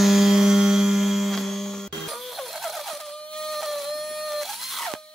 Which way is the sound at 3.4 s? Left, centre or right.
Centre.